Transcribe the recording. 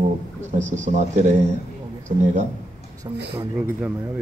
वो इसमें से सुनाते रहे हैं, सुनिएगा। रुक जाना यार।